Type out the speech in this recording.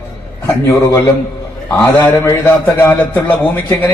500 കൊല്ലം ആധാരം എഴുതാത്ത കാലത്തുള്ള ഭൂമിക്ക് എങ്ങനെ?